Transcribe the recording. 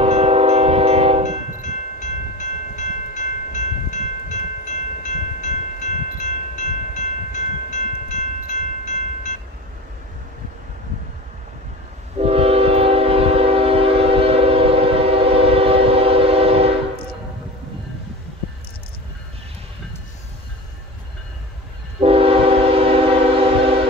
(no speech)